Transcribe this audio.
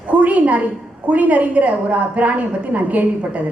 குழிநரிங்கிற ஒரு பிராணியை பற்றி நான் கேள்விப்பட்டது.